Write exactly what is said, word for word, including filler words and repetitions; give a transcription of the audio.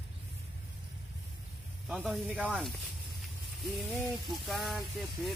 Contoh ini kawan, ini bukan C B.